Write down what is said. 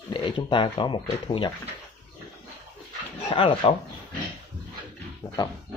Để chúng ta có một cái thu nhập khá là tốt.